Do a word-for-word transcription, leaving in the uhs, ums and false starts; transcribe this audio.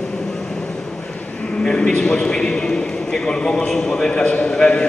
El mismo Espíritu que colmó con su poder las entrañas.